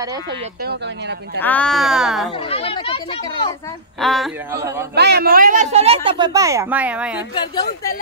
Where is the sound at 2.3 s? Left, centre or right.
Centre.